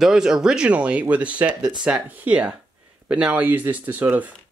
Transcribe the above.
Those originally were the set that sat here, but now I use this to sort of